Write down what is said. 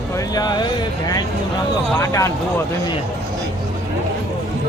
પહેલા એ ભેંસનું નામ તો પાટા જુઓ તમે.